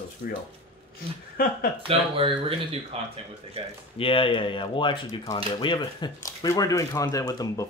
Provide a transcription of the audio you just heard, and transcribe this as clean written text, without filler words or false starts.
So screw y'all. Don't worry, we're gonna do content with it, guys. Yeah. We'll actually do content. We weren't doing content with them before.